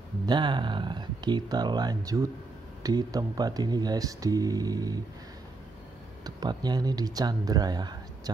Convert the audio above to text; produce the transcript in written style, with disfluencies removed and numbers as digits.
Nah, kita lanjut di tempat ini guys, di tepatnya ini di Chandra ya.